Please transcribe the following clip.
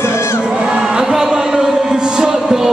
I got my little niggas shut though.